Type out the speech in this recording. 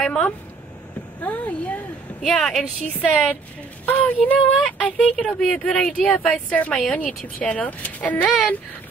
Right, Mom? Oh, yeah. Yeah, and she said, oh, you know what? I think it'll be a good idea if I start my own YouTube channel. And then